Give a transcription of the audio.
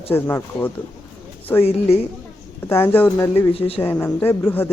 Purchase ಮಾಡ್ಕೋಬೋದು. So ಇಲ್ಲಿ ತಾಂಜಾವೂರಿನಲ್ಲಿ ವಿಶೇಷ ಏನಂದರೆ ಬೃಹತ್.